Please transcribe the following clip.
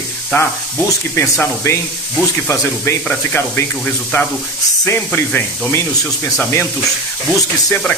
Tá? Busque pensar no bem, busque fazer o bem, praticar o bem, que o resultado sempre vem. Domine os seus pensamentos, busque sempre.